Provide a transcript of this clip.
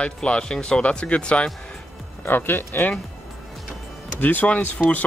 Light flashing, so that's a good sign. Okay, and this one is full, so